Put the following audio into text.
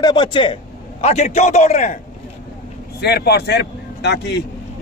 बच्चे आखिर क्यों दौड़ रहे हैं? सिर्फ और सिर्फ ताकि।